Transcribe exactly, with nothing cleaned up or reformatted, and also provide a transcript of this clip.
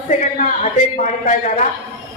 ಸಮಸ್ಯೆಗಳನ್ನ ಅಟೆಂಡ್ ಮಾಡ್ತಾ ಇದ್ದಾರಾ?